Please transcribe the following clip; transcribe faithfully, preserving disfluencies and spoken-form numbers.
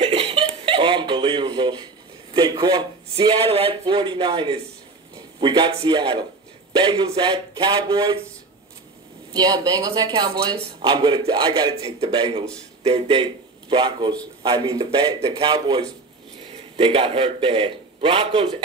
Unbelievable. They call Seattle at forty-niners. We got Seattle. Bengals at Cowboys. Yeah, Bengals at Cowboys. I'm gonna. I gotta take the Bengals. They, they Broncos. I mean the the Cowboys. They got hurt bad. Broncos.